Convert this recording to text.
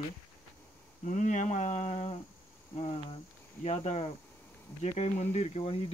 म्हणून या जे काही मंदिर किंवा ही.